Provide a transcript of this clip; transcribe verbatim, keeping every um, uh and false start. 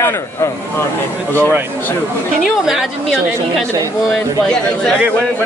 Counter. Oh. Okay. I'll go right. Can you imagine me on any kind of influence? Like, really? Okay, when, when